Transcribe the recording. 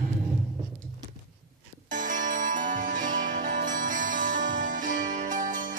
(no speech)